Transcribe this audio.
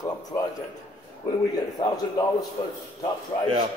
Club project. What do we get, $1,000 for top prize? Yeah.